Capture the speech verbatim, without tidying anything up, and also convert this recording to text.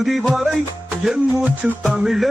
வரை என் மூச்சு தமிழே.